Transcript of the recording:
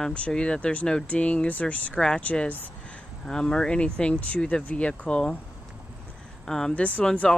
Show you that there's no dings or scratches or anything to the vehicle. This one's